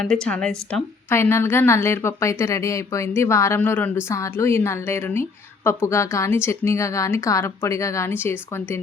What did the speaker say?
అంటే చాలా ఇష్టం. ఫైనల్గా నల్లేరు పప్పు అయితే రెడీ అయిపోయింది. వారంలో 2 సార్లు ఈ నల్లేరుని పప్పుగా కానీ, చట్నీగా కానీ, కారపొడిగా కానీ చేసుకొని తింటే.